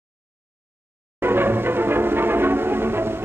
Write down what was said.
(no speech)